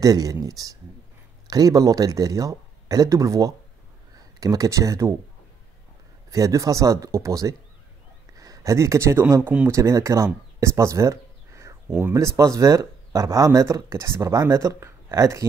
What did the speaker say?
داليا نيت، قريبه l'hôtel داليا على ال double voie كما كتشاهدوا، فيها deux façades opposées. هذه اللي كتشاهدوا امامكم متابعينا الكرام espace vert، ومن espace vert 4 متر، كتحسب 4 متر عاد كاين.